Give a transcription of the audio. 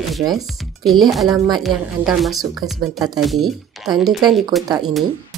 Address. Pilih alamat yang anda masukkan sebentar tadi. Tandakan di kotak ini.